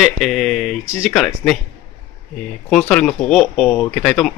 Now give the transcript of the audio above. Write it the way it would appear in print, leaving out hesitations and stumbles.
1時からですね、コンサルの方を受けたいと。